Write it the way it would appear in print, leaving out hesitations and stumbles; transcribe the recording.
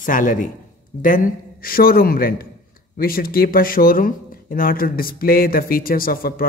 Salary. Then showroom rent. We should keep a showroom in order to display the features of a